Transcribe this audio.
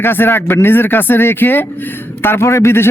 কাছে রাখবেন, নিজের কাছে রেখে তারপরে বিদেশে।